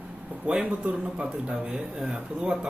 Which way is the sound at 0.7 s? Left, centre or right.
Right.